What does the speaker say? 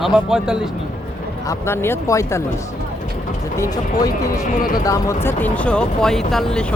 আবার 45 নিয়ে। আপনার নিয়ত 45। 335 মূলত দাম হচ্ছে, 345।